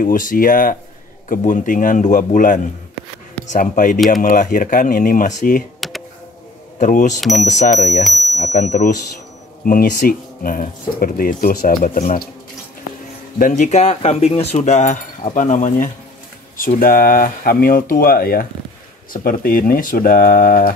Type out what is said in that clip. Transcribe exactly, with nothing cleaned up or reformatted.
Usia kebuntingan dua bulan sampai dia melahirkan ini masih terus membesar ya, akan terus mengisi. Nah, seperti itu sahabat ternak. Dan jika kambingnya sudah apa namanya, sudah hamil tua ya, seperti ini, sudah.